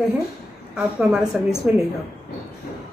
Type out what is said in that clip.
हैं, आपको हमारा सर्विस मिलेगा।